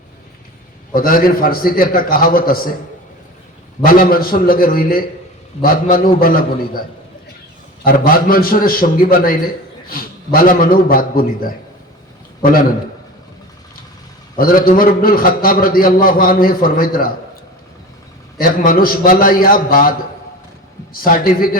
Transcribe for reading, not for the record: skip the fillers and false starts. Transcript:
অতার ফার্সিতে একটা কাহাবত আছে, বালা মানুষর লগে রইলে বাদ মানু বালা বনি যায়, আর বাদ মানুষরে সঙ্গী বানাইলে বালা মানু বাদ বনি যায়। বলা না? হযরত উমর ইবনুল খাত্তাব রাদিয়াল্লাহু আনহু ফরমাইতরা, এক মানুষ বালা ইয়া বাদ সার্টিফিকেট।